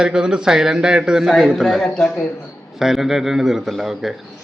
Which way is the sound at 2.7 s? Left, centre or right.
Centre.